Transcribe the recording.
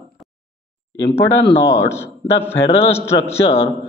Important notes: the federal structure.